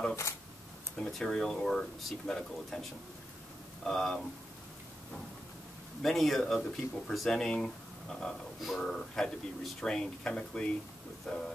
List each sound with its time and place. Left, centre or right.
0.9 s speech: centre
6.0 s speech: centre